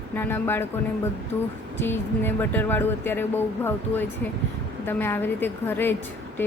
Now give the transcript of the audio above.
નાના બાળકોને બધું ચીઝ ને બટરવાળું અત્યારે બહુ ભાવતું હોય છે. તમે આવી રીતે ઘરે જ.